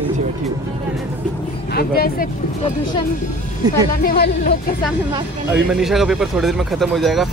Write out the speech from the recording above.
नीचे बैठी हो। आप जैसे प्रदूषण फैलाने वाले लोग के सामने मास्क पहने। अभी मनीषा का पेपर थोड़ी देर में खत्म हो जाएगा।